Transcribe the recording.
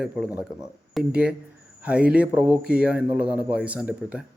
ഇപ്പോൾ നടക്കുന്നത്. ഇന്ത്യയെ ഹൈലി പ്രൊവോക്ക് ചെയ്യുക എന്നുള്ളതാണ് പാകിസ്ഥാന്റെ ഇപ്പോഴത്തെ.